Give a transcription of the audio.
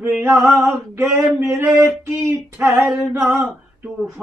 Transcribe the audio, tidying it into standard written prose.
اگے میرے کی ٹھہرنا۔ طوفان۔